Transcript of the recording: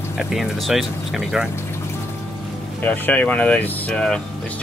at the end of the season. It's going to be great. Yeah, I'll show you one of these. This